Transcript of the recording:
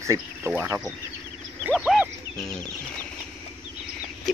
10 ตัวครับผม นี่